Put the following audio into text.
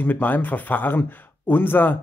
Mit meinem Verfahren unser